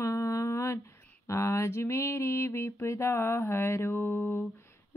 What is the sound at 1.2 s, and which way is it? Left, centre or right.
Female singing, left.